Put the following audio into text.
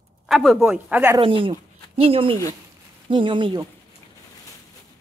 Ah, pues voy. Agarro, niño. Niño mío. Niño mío.